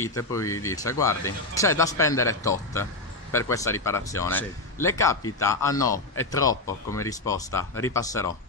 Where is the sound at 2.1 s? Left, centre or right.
Left.